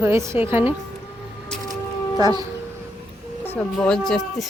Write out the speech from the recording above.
হয়েছে এখানে, তার সব বরযাত্রী।